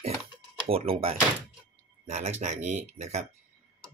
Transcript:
กดลงไป นะลักษณะนี้นะครับ